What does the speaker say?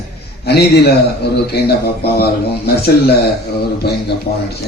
அநீதியில் ஒரு kind of அப்பாவாக இருக்கும். மெர்சலில் ஒரு பையனுக்கு அப்பாவாக நடித்தேன்.